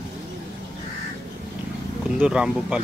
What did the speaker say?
Kunduru Rambhupal.